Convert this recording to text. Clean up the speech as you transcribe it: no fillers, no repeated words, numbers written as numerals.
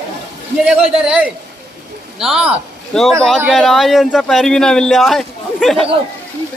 ये देखो इधर है ना, तो बहुत गहरा है ये, इनसे पैर भी ना मिल रहा है। देखो।